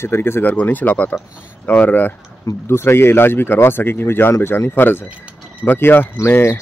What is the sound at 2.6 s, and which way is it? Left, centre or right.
Speech, left.